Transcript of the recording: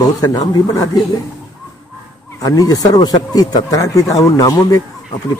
बहुत से नाम भी बना दिए गए। और निज सर्वशक्ति तत्रार्पिता, उन नामों में अपनी।